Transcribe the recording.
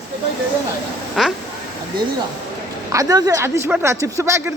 ఆ? అదే అది పెట్టరా చిప్స్ ప్యాకెట్.